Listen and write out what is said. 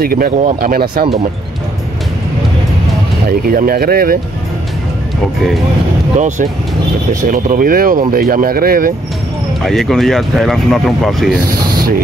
Que mira como amenazándome. Ahí que ella me agrede. Ok. Entonces, este es el otro video donde ella me agrede. Ahí es cuando ella te lanza una trompa así. Sí.